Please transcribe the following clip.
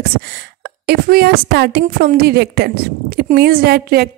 If we are starting from the reactants, it means that